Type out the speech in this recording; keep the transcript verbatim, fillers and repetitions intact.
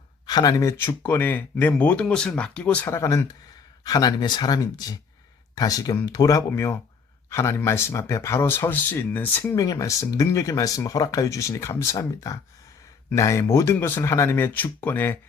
하나님의 주권에 내 모든 것을 맡기고 살아가는 하나님의 사람인지 다시금 돌아보며 하나님 말씀 앞에 바로 설 수 있는 생명의 말씀, 능력의 말씀을 허락하여 주시니 감사합니다. 나의 모든 것을 하나님의 주권에.